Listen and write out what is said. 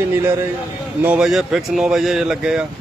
नहीं ले रहे। 9 बजे फिक्स, 9 बजे ये लग गया।